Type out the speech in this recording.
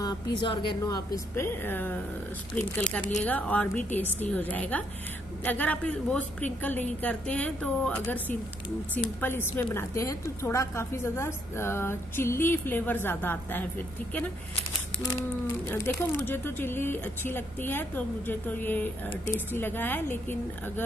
Pizza oregano आप इस पर स्प्रिंकल कर लिएगा और भी टेस्टी हो जाएगा। अगर आप वो स्प्रिंकल नहीं करते हैं तो अगर सिंपल इसमें बनाते हैं तो थोड़ा काफ़ी ज़्यादा चिल्ली फ्लेवर ज़्यादा आता है फिर, ठीक है ना। देखो मुझे तो चिल्ली अच्छी लगती है तो मुझे तो ये टेस्टी लगा है, लेकिन अगर